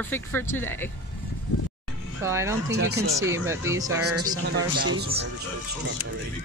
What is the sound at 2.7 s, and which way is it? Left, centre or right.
Speech, right.